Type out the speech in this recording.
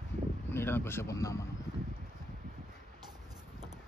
నీడను కొంచెంసేపు ఉందాం మనం.